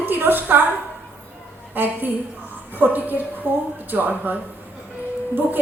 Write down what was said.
তিরস্কার। একদিন ফটিকের খুব জ্বর হয়, বুকে।